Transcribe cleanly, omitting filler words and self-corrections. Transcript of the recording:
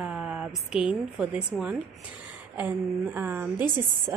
skein for this one, and this is